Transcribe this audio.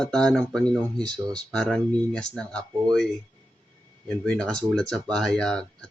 Mata ng Panginoong Hesus parang ningas ng apoy. Yan po yung nakasulat sa pahayag. At